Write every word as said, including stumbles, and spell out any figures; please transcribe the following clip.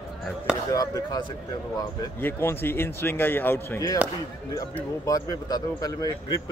अच्छा। अगर आप दिखा सकते हैं तो वहाँ पे। ये कौन सी इन स्विंग है, ये आउट स्विंग? ये अभी अभी वो बाद में बताता हूँ, पहले मैं एक ग्रिप।